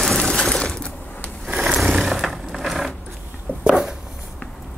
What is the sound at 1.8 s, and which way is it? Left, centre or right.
Vehicle, centre.